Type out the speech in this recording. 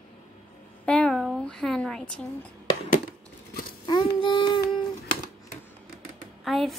Berol handwriting. And then I've